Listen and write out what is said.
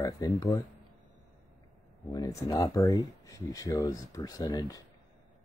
RF input. When it's in operate, she shows the percentage.